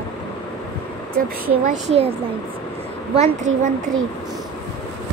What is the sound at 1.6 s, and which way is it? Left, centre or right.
Speech, right.